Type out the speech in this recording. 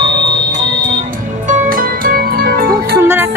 খুব সুন্দর একটা।